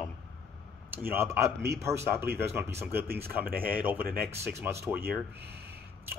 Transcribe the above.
You know, me personally, I believe there's going to be some good things coming ahead over the next 6 months to a year.